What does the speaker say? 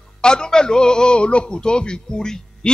Ọdún mélòó ló kù tó fi kú rí?